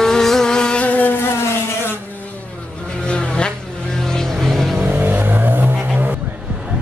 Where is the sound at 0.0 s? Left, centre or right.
Centre.